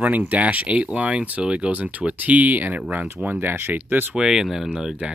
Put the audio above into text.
Running -8 line, so it goes into a T and it runs one -8 this way and then another